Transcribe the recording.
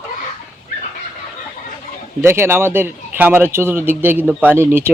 দেখেন আমাদের খামারের চতুর্দিক দিয়ে কিন্তু পানি নিচে।